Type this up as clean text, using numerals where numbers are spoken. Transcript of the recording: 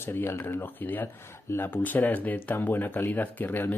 Sería el reloj ideal. La pulsera es de tan buena calidad que realmente